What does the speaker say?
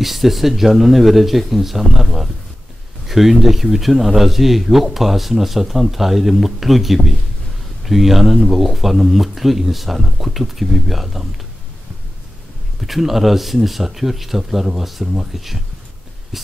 İstese canını verecek insanlar var. Köyündeki bütün araziyi yok pahasına satan Tahir Mutlu gibi, dünyanın ve ukbanın mutlu insanı, kutup gibi bir adamdı. Bütün arazisini satıyor kitapları bastırmak için.